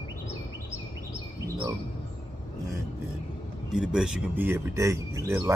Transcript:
You know, and be the best you can be every day and live life.